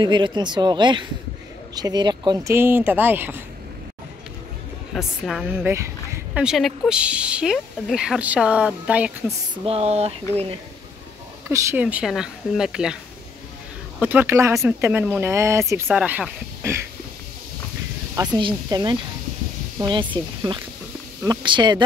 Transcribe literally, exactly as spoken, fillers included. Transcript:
بيرو تنسوغي شديري كونتين تضايحه السلام به. امشي أنا كلشي الحرشه الضايق الصباح دوينه كلشي مشينا الماكلة، وتبارك الله غاسن الثمن مناسب صراحة، غاسن يجي الثمن مناسب مقشاده.